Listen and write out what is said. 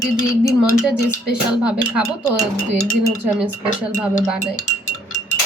দুই একদিন মন চায় যে স্পেশালভাবে খাবো, তো দু একদিন হচ্ছে আমি স্পেশালভাবে বানাই।